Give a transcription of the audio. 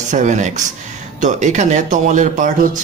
7x। তো এখানে তমালের পার্ট হচ্ছে।